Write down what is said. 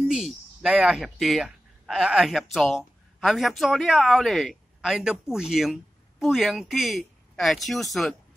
里来啊协助啊协助，协助了后咧，啊𪜶就不幸去手术。